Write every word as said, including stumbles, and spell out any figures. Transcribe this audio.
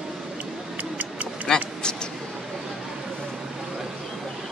Nè.